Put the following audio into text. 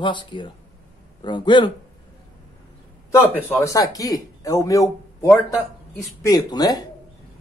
Churrasqueira. Tranquilo? Então, pessoal, esse aqui é o meu porta-espeto, né?